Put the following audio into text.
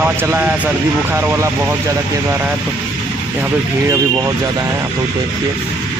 हवा चला है, सर्दी बुखार वाला बहुत ज़्यादा केस आ रहा है, तो यहाँ पे भीड़ अभी बहुत ज़्यादा है। आप लोग देखिए।